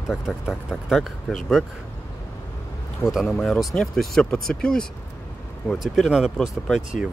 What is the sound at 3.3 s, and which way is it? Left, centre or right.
Speech, centre.